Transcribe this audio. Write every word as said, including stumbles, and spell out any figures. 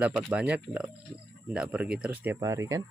Dapat banyak, ndak pergi terus tiap hari kan.